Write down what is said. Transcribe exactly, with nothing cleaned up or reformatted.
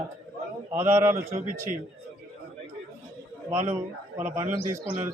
ఆధారాలు చూపించి వాళ్ళు వాళ్ళ బండ్లను తీసుకున్నారు.